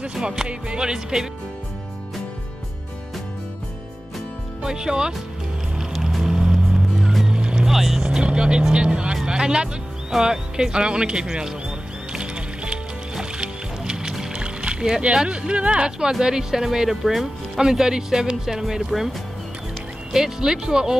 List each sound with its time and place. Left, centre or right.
0.1 s speech: centre
4.6 s speech: centre
6.2 s music: centre
7.2 s boat: right
7.6 s speech: centre
8.0 s speech: right
12.1 s music: right
15.2 s speech: right